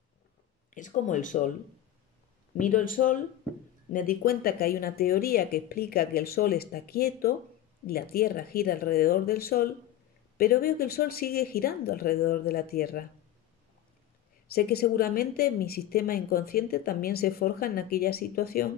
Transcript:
Es como el sol. Miro el sol, me di cuenta que hay una teoría que explica que el sol está quieto y la Tierra gira alrededor del sol, pero veo que el sol sigue girando alrededor de la Tierra. Sé que seguramente mi sistema inconsciente también se forja en aquella situación.